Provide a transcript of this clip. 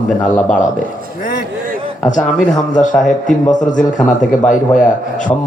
না, আল্লাহ বাড়াবে। আচ্ছা, আমির হামজা সাহেব 3 বছর জেলখানা থেকে বাইর হয়ে।